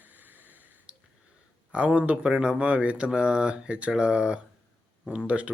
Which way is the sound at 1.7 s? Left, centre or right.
Right.